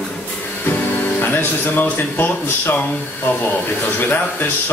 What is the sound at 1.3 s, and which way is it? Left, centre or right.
Speech, left.